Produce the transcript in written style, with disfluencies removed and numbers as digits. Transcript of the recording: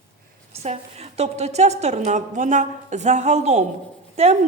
Все. Тобто ця сторона, вона загалом темна.